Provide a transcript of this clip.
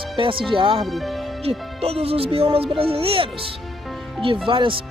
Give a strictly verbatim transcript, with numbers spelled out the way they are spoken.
Espécies de árvore de todos os biomas brasileiros, de várias.